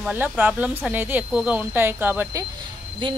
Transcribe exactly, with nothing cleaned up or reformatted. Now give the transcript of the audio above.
వల్ల ప్రాబ్లమ్స్ అనేది ఎక్కువగా ఉంటాయి. కాబట్టి దీన్ని.